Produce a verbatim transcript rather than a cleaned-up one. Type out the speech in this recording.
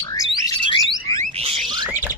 (no speech)